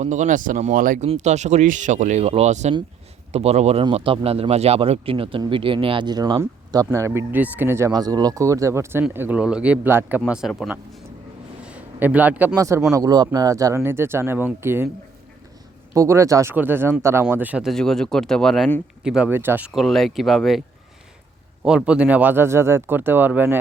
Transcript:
বন্ধুগণ, আসসালামু আলাইকুম। তো আশা করি সকলেই ভালো আছেন। তো বরাবরের মতো আপনাদের মাঝে আবারও একটি নতুন ভিডিও নিয়ে হাজির হলাম। তো আপনারা ভিডিও স্ক্রিনে যে মাছগুলো লক্ষ্য করতে পারছেন, এগুলো হলো গিয়ে ব্লাড কাপ মাছের পোনা। এই ব্লাড কাপ মাছের পোনাগুলো আপনারা যারা নিতে চান এবং কি পুকুরে চাষ করতে চান, তারা আমাদের সাথে যোগাযোগ করতে পারেন। কিভাবে চাষ করলে কিভাবে অল্প দিনে বাজার যাতায়াত করতে পারবেন।